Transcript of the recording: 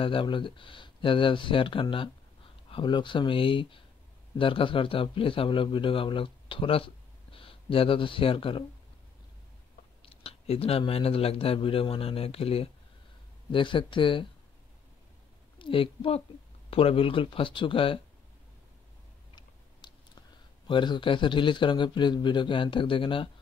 आप लोग ज़्यादा से ज़्यादा शेयर करना। आप लोग से मैं यही दरख्वास्त करता हूँ, प्लीज़ आप लोग वीडियो को आप लोग थोड़ा ज़्यादा तो शेयर करो। इतना मेहनत लगता है वीडियो बनाने के लिए। देख सकते हैं एक बार पूरा बिल्कुल फंस चुका है, मगर इसको कैसे रिलीज करेंगे प्लीज़ वीडियो के अंत तक देखना।